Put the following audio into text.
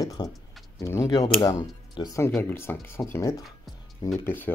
une longueur de lame de 5,5 cm, une épaisseur